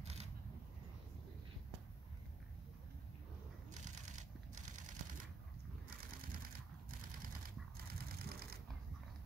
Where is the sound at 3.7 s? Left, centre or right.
Right.